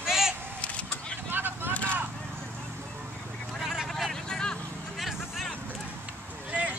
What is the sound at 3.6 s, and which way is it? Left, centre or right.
Vehicle, centre.